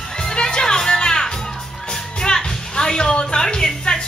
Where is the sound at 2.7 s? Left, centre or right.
Left.